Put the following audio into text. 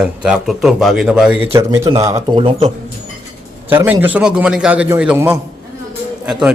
Sakto to, bagay na bagay kay Charmaine to, nakakatulong to. Charmaine, gusto mo gumaling kaagad yung ilong mo? Ito,